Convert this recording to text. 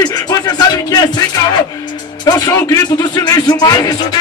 Você sabe que é sem caô. Eu sou o grito do silêncio, mas isso.